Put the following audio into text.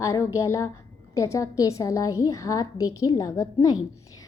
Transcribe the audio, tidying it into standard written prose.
आरोग्याला, त्याच्या केसालाही हात देखील लागत नाही.